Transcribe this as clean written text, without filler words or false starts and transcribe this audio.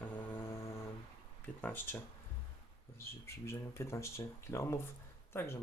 15, w przybliżeniu 15 kOhmów. Także.